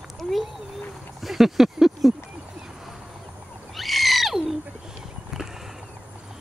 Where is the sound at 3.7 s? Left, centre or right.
Centre.